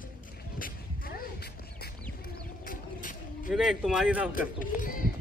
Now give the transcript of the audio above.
एक तुम्हारी तरफ करता हूँ।